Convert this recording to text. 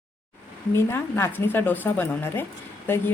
मी ना नाचणीचा डोसा बनवणार आहे. तर ही.